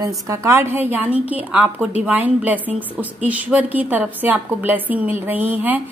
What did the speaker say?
का कार्ड है, यानी कि आपको डिवाइन ब्लेसिंग्स, उस ईश्वर की तरफ से आपको ब्लेसिंग मिल रही हैं।